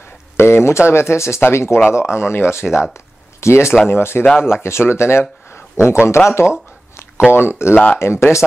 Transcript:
Muchas veces está vinculado a una universidad. Aquí es la universidad la que suele tener un contrato con la empresa.